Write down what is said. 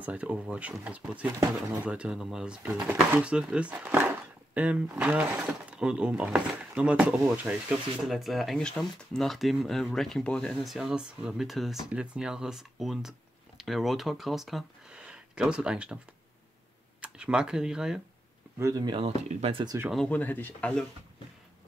Seite Overwatch und was produziert wurde, andere Seite nochmal, dass es Blizzard Exclusive ist. Ja, und oben auch noch. Nochmal zur Overwatch-Reihe. Ich glaube, sie wird leider eingestampft nach dem Wrecking Ball Ende des Jahres oder Mitte des letzten Jahres und Roadhog rauskam. Ich glaube, es wird eingestampft. Ich mag die Reihe. Würde mir auch noch die beiden Sets auch noch holen, hätte ich alle.